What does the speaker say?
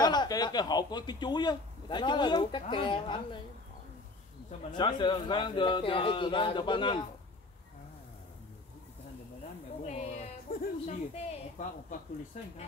Cái hộp của cái chuối á, cái chuối á. Rượu cắt kè mà anh. Ça c'est grain de banane. Grain de banane, mais bon, si, on part tous les cinq. Hein.